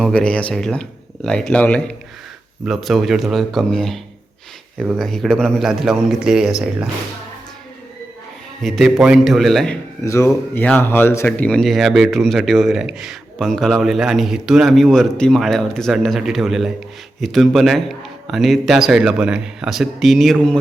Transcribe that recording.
वगैरे या साईडला लाईट लावलं आहे. बल्बचा उजेड थोडा कमी आहे. हे बघा, इकडे पण आम्ही लादी लावून घेतली आहे. या साईडला इथे पॉईंट ठेवलेला आहे, जो ह्या हॉलसाठी म्हणजे ह्या बेडरूमसाठी वगैरे आहे. पंखा लावलेला आहे आणि इथून आम्ही वरती माळ्यावरती चढण्यासाठी ठेवलेला आहे. इथून पण आहे आणि त्या साईडला पण आहे. असं तिन्ही रूम.